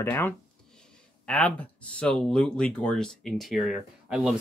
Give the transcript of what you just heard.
Down. Absolutely gorgeous interior. I love